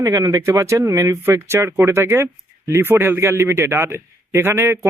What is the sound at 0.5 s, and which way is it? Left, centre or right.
Speech, right.